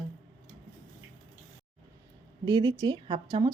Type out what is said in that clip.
দিয়ে দিচ্ছি হাফ চামচ।